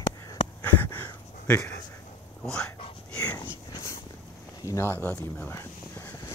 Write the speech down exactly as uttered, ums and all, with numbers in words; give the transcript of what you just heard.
Look at it. What? Yeah. You know I love you, Miller.